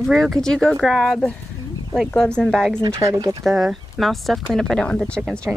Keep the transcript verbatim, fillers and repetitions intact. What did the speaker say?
Rue, could you go grab like gloves and bags and try to get the mouse stuff cleaned up? I don't want the chickens trying.